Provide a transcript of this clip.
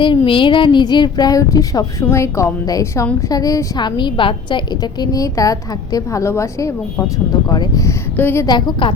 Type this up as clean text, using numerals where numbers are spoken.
মেয়েরা নিজের প্রায়োরিটি সবসময় কম দেয়, সংসারে স্বামী বাচ্চা এটাকে নিয়েই তারা থাকতে ভালোবাসে এবং পছন্দ করে। তো এই যে দেখো।